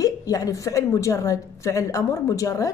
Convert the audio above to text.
يعني فعل مجرد، فعل أمر مجرد.